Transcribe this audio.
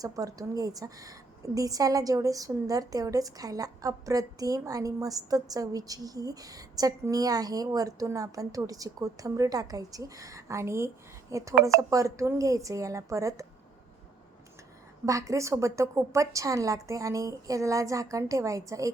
परतून घ्यायचं. दिसायला जेवढे सुंदर तेवढेच खायला अप्रतिम आणि मस्त चवीची ही चटणी आहे. वरतून आपण थोडीशी कोथिंबीर टाकायची आणि हे थोडंसं परतून घ्यायचं याला परत. भाकरीसोबत तर खूपच छान लागते आणि याला झाकण ठेवायचं. एक.